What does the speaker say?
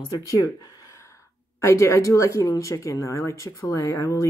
They're cute. I do like eating chicken, though. I like Chick-fil-A. I will